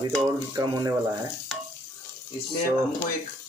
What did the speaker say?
अभी तो और कम होने वाला है। इसमें हमको एक।